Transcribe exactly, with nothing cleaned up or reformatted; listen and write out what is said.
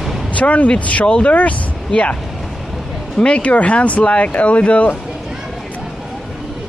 Turn with shoulders. Yeah. Make your hands like a little.